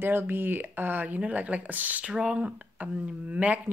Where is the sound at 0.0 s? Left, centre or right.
Right.